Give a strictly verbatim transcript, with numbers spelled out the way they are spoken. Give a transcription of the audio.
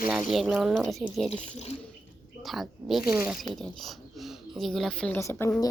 না দিয়ে আমি অন্য গাছে দিয়ে দিছি। থাক, বেগুন গাছে দিয়ে দিছি। যে গোলাপ ফুল গাছে পানি দিয়ে।